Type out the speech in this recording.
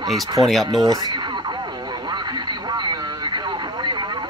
He's pointing up north.